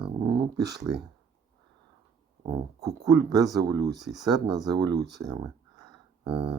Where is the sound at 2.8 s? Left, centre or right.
Centre.